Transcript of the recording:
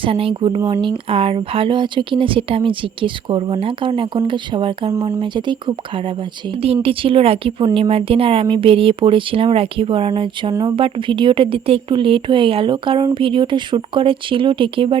জানাই good morning. আর ভালো আছো কিনা সেটা আমি জিজ্ঞেস করব না, কারণ এখনকার সবারকার মন মেজাজই খুব খারাপ আছে। দিনটি ছিল রাখি পূর্ণিমার দিন, আর আমি বেরিয়ে পড়েছিলাম রাখি পরানোর জন্য। বাট ভিডিওটা দিতে একটু লেট হয়ে গেল, কারণ ভিডিওটা শ্যুট করা ছিল ঠিকই, বাট।